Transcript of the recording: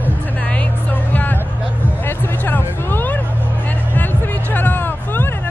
Tonight, so we got El Cevichero food and El Cevichero food and